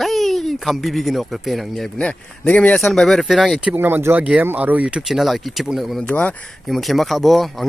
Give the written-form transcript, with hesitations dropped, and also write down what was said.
Ai, kambibiginok ripengrang niaibo ne. Nigim iasan bye bye ripengrang, active ong·na man·jawa game aro YouTube channel active ong·na man·jawa. Nigim kema ka·bo.